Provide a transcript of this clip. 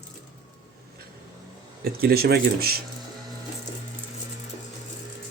Etkileşime girmiş.